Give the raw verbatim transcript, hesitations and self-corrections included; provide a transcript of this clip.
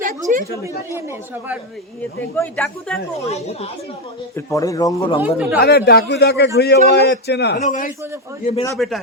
সবার ইয়েতে কই ডাকুদা কই? এর পরের রঙ্গ রঙ্গারঙ্গ। আরে ডাকু দাকে খুঁজে পাওয়া যাচ্ছে না। हेलो गाइस, ये मेरा बेटा।